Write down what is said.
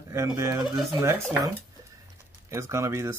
And then this next one is gonna be the